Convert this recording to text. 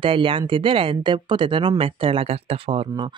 Teglia antiaderente, potete non mettere la carta forno.